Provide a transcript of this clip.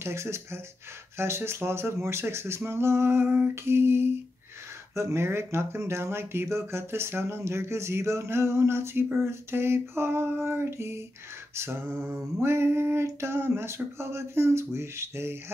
Texas passed fascist laws of more sexist malarkey. But Merrick knocked them down like Debo, cut the sound on their gazebo. No Nazi birthday party. Somewhere dumbass Republicans wish they had.